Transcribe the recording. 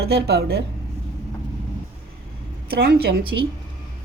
હળદર પાવડર 3 ચમચી.